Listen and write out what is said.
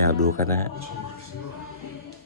แอบดูกันนะฮะ